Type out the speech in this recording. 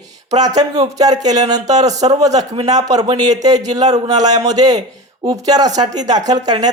प्राथमिक उपचार केल्यानंतर सर्व जखमींना परभणी येथे जिल्हा रुग्णालयामध्ये उपचारासाठी दाखल करण्यात.